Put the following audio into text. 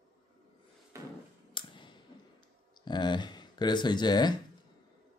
그래서 이제